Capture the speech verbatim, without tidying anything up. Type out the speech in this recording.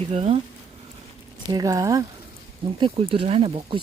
지금 제가 농태꿀들을 하나 먹고.